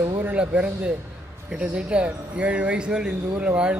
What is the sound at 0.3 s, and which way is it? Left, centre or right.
Speech, centre.